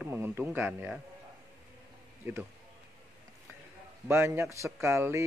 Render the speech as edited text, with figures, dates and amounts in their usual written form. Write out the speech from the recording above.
Menguntungkan ya. Itu. Banyak sekali.